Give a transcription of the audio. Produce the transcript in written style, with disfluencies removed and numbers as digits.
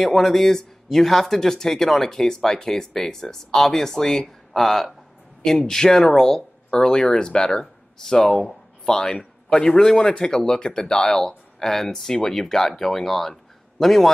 At one of these, you have to just take it on a case-by-case basis. Obviously, in general, earlier is better, so fine. But you really want to take a look at the dial and see what you've got going on. Let me wind